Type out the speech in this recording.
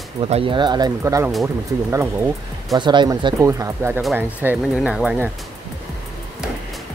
Và tại vì ở đây mình có đá lông vũ thì mình sử dụng đá lông vũ. Và sau đây mình sẽ khui hộp ra cho các bạn xem nó như thế nào các bạn nha.